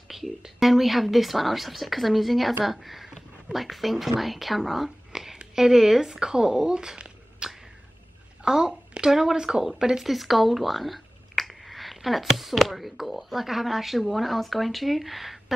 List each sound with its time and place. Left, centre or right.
0.1 s a sound: centre
0.6 s a woman's voice: centre
10.0 s speech: centre